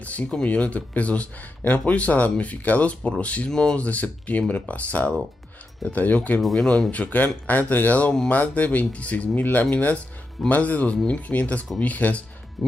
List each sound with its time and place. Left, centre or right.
0.0 s speech: left
3.8 s speech: left
6.4 s speech: centre
6.9 s speech: left
12.6 s speech: centre